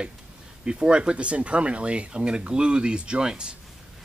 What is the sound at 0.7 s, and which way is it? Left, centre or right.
Speech, centre.